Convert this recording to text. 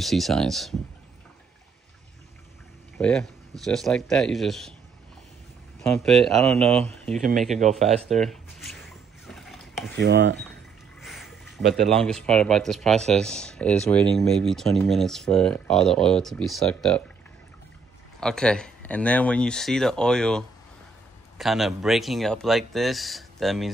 See signs. But yeah, it's just like that. You just pump it. I don't know. You can make it go faster if you want. But the longest part about this process is waiting maybe 20 minutes for all the oil to be sucked up. Okay, and then when you see the oil kind of breaking up like this, that means